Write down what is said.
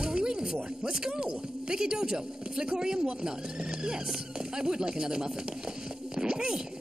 What are we waiting for? Let's go! Vicky Dojo, Flickorium Whatnot. Yes, I would like another muffin. Hey,